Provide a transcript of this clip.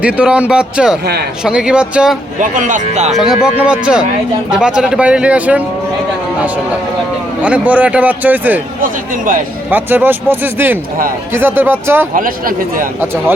দ্বিতীয় রাউন্ড বাচ্চা। হ্যাঁ। সঙ্গে কি বাচ্চা? বকন বাচ্চা। সঙ্গে বকনা বাচ্চা। এই বাচ্চাটা একটু বাইরে নিয়ে আসেন। মাশাআল্লাহ, অনেক বড় একটা বাচ্চা হয়েছে। 25 দিন বয়স। বাচ্চার বয়স 25 দিন। হ্যাঁ। কি জাতের বাচ্চা? Holstein Friesian. আচ্ছা।